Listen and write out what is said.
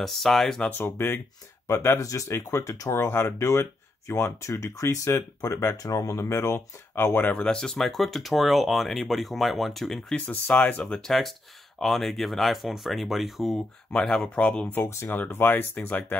size, not so big. But that is just a quick tutorial how to do it. If you want to decrease it, put it back to normal in the middle, whatever. That's just my quick tutorial on anybody who might want to increase the size of the text on a given iPhone for anybody who might have a problem focusing on their device, things like that.